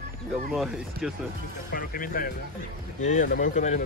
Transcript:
Говно, если честно. Пару комментариев, да? Не-не, на моем канале.